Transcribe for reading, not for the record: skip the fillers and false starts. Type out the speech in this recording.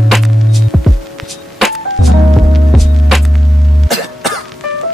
(no speech)